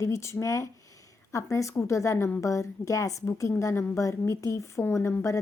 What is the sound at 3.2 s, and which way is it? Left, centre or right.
A woman's voice, left.